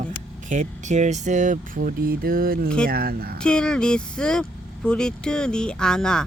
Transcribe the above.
게틸스 브리드니아나. 게틸리스 브리트니아나.